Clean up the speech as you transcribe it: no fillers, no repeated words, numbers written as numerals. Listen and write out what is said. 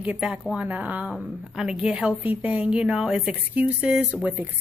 Get back on a get healthy thing, you know, it's excuses with excuses.